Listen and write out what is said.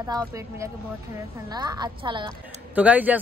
था और पेट में जाके बहुत ठंडा ठंडा लगा, अच्छा लगा। तो गाइस।